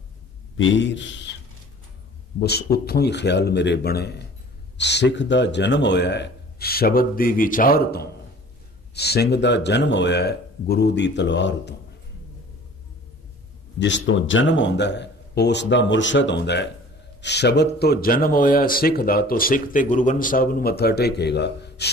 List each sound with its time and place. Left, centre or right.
0.6 s a man's voice: left
2.4 s a man's voice: left
13.7 s a man's voice: left